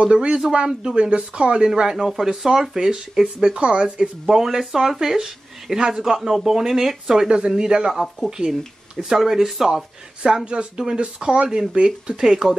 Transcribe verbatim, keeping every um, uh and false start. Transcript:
So the reason why I'm doing the scalding right now for the saltfish, it's because it's boneless saltfish. It hasn't got no bone in it, so it doesn't need a lot of cooking. It's already soft. So I'm just doing the scalding bit to take out